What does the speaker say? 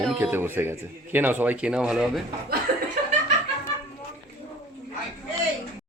খেতে বসে গেছে। খেয়ে নাও সবাই, খেয়ে নাও ভালোভাবে।